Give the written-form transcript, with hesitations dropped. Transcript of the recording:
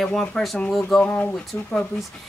One person will go home with two puppies.